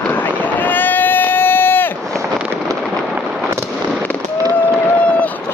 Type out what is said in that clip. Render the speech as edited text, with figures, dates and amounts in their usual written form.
Yeah!